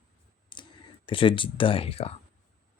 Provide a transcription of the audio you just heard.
त्याच्यात जिद्द आहे का?